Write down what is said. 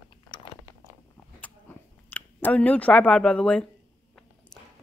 I have a new tripod, by the way.